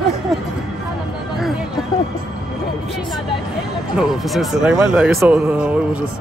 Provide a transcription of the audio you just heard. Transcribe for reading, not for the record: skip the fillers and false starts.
Ну, в смысле, нормально нарисовано, но ужас.